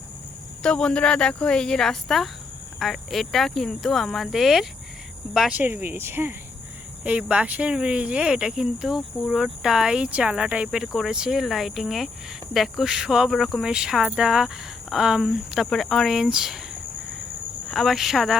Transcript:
তো বন্ধুরা দেখো এই যে রাস্তা, আর এটা কিন্তু আমাদের বাঁশের ব্রিজ। হ্যাঁ, এই বাঁশের ব্রিজে এটা কিন্তু পুরোটাই চালা টাইপের করেছে লাইটিংয়ে। দেখো সব রকমের সাদা, তারপরে অরেঞ্জ, আবার সাদা।